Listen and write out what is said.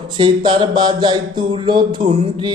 সেতার বাজাই তুলো ধুনরি।